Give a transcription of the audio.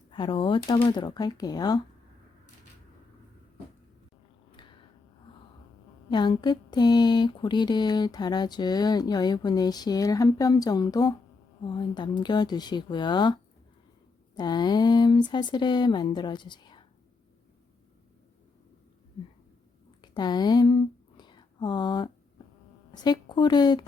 바로 떠보도록 할게요. 양 끝에 고리를 달아줄 여유분의 실 한 뼘 정도 남겨두시고요. 다음 사슬을 만들어 주세요. 그 다음 세 코를